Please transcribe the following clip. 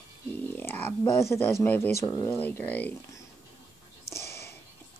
Yeah, both of those movies were really great.